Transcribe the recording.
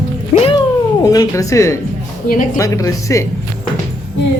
உங்களுக்கு ட்ரெஸ்ஸு. எனக்கு. உனக்கு ட்ரெஸ்ஸு.